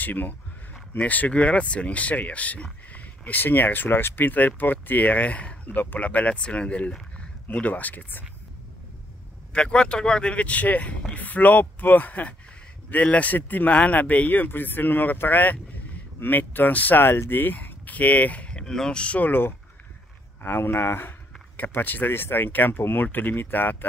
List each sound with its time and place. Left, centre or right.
0.0 s speech: left
7.5 s speech: left
9.5 s speech: centre
20.4 s speech: left
21.5 s speech: left